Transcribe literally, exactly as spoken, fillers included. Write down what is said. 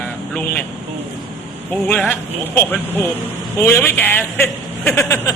ลุงเนี่ย ปู ปูเลยฮะโอ้โหเป็นปูปูยังไม่แก่เลย